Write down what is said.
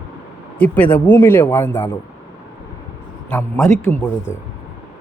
இப்போ இந்த பூமியிலே வாழ்ந்தாலும் நாம் மரிக்கும் பொழுது.